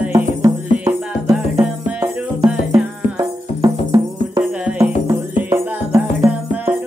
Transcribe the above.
गए भोले बाबा डमरू बजाना, भूल गए भोले बाबा डमरू।